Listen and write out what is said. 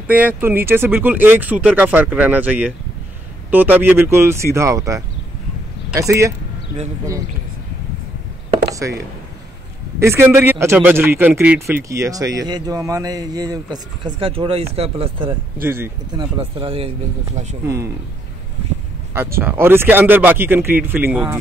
हैं तो नीचे से बिल्कुल एक सूत्र का फर्क रहना चाहिए, तो तब ये बिल्कुल सीधा होता है। ऐसे ही है? बिल्कुल सही है। इसके अंदर ये अच्छा बजरी कंक्रीट फिल की है, सही है। ये जो हमारे ये जो खसका छोड़ा इसका प्लास्टर है। जी जी, इतना प्लास्टर आ जाएगा बिल्कुल फ्लैश हो। अच्छा, और इसके अंदर बाकी कंक्रीट फिलिंग होगी।